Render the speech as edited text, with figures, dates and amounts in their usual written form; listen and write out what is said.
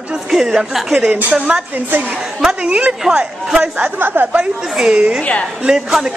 Just kidding, I'm just kidding. So Madeline, you live quite close. As a matter of fact, both of you live kind of